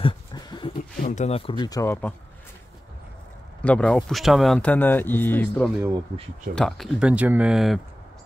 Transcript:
Antena Królicza Łapa. Dobra, opuszczamy antenę i Z tej strony ją opuścić trzeba. Tak, i będziemy.